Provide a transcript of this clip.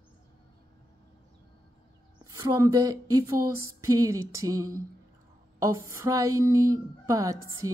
From the evil spirit of flying birds.